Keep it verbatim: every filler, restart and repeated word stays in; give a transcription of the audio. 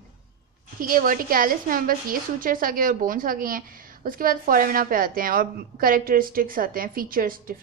ठीक है। वर्टिकैलिस में हमारे पास ये सूचर्स आ गए और बोन्स आ गई हैं। उसके बाद फॉरेमिना पे आते हैं और करेक्टरिस्टिक्स आते हैं, फीचर्स।